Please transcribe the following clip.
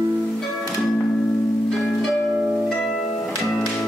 (no speech)